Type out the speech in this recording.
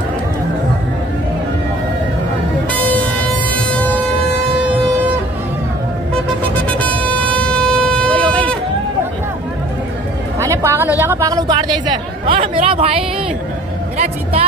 अरे पागल हो जाएगा, पागल उतार दे इसे। मेरा भाई, मेरा चीता।